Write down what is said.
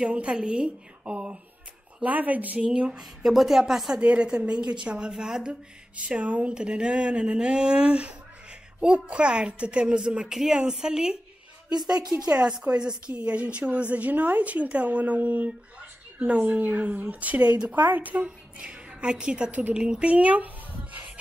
Tá ali, ó, lavadinho. Eu botei a passadeira também que eu tinha lavado. Chão, taranã, nananã. O quarto, temos uma criança ali. Isso daqui que é as coisas que a gente usa de noite, então eu não tirei do quarto. Aqui tá tudo limpinho.